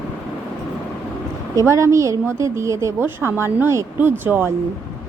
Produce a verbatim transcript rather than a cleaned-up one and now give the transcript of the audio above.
এবার আমি এর মধ্যে দিয়ে দেব সামান্য একটু জল।